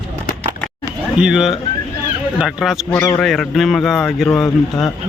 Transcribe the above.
ಈಗ ಡಾಕ್ಟರ್ ರಾಜ್ಕುಮಾರ್ ಅವರ ಎರಡನೇ ಮಗ ಆಗಿರುವಂಥ.